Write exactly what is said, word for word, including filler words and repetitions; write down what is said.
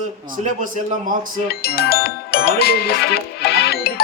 Syllabus ಎಲ್ಲ marks, holiday list.